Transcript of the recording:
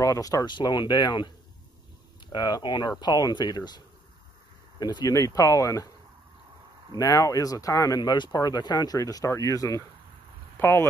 Rot will start slowing down on our pollen feeders. And if you need pollen, now is the time in most part of the country to start using pollen.